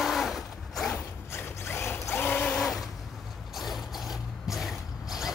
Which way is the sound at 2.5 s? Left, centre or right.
Centre.